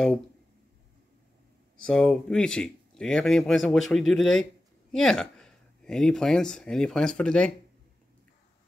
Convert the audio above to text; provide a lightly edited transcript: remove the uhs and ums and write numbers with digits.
So, Luigi, do you have any plans on what should we do today? Yeah. Any plans? Any plans for today?